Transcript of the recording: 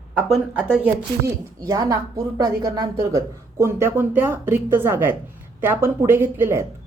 आपण आता याची जी या नागपूर प्राधिकरणांतर्गत कोणत्या कोणत्या रिक्त जागा आहेत त्या आपण पुढे घेतलेल्या आहेत.